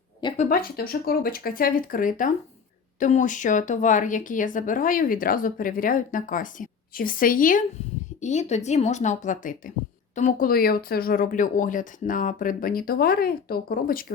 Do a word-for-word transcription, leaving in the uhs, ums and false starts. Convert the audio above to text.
Як ви бачите, вже коробочка ця відкрита, тому що товар, який я забираю, відразу перевіряють на касі, чи все є, і тоді можна оплатити. Тому, коли я оце вже роблю огляд на придбані товари, то коробочки